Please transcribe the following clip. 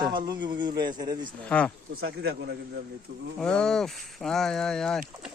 আমার লুঙ্গি মুঙ্গি লইয়া ছেড়ে দিস না। হ্যাঁ। তো চাকরি থাকবো না কিন্তু আমি তো। উফ, আয় আয় আয়।